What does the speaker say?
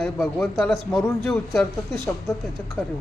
भगवंताला स्मरून जे उच्चारतं ते शब्द त्याचे खरे.